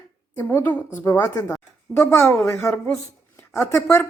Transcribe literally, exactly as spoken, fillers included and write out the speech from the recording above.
І буду збивати далі. Добавили гарбуз, а тепер